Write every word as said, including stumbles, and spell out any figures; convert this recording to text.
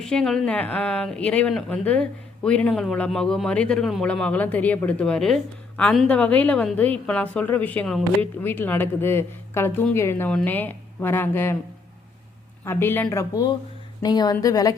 விஷயங்கள் இறைவன் வந்து உயிரினங்கள் மூலமாகவோ மனிதர்கள் மூலமாகலாம் தெரியப்படுத்துவார். அந்த வகையில் வந்து இப்போ நான் சொல்கிற விஷயங்கள் உங்கள் வீ வீட்டில் நடக்குது, காலை தூங்கி எழுந்த உடனே வராங்க அப்படி இல்லைன்றப்போ நீங்கள் வந்து விளக்கு.